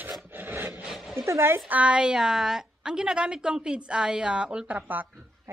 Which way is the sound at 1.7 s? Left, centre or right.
Right.